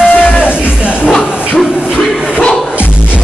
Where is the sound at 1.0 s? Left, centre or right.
Centre.